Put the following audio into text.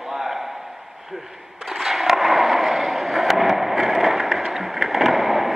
Black.